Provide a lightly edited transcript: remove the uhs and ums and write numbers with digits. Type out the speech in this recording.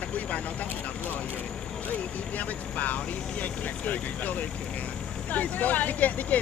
十几万哦，当时老母予伊的，所以伊领欲100哦，你爱去叫个钱啊。你。